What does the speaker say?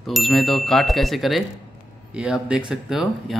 तो उसमें तो काट कैसे करें ये आप देख सकते हो।